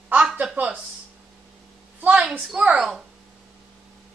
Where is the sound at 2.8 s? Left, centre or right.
Centre.